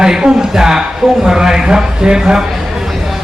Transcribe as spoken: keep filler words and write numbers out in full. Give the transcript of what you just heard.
ข่กุ้งจากกุ้งอะไรครับเชฟครับ